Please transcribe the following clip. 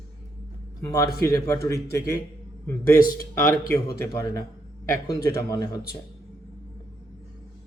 Murphy রেপার্টরির থেকে best আর কেউ হতে পারে না এখন যেটা মনে হচ্ছে।